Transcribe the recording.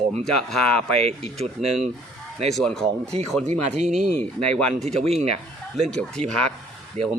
ผมจะพาไปอีกจุดหนึ่งในส่วนของที่คนที่มาที่นี่ในวันที่จะวิ่งเนี่ยเรื่องเกี่ยวกับที่พัก เดี๋ยวผม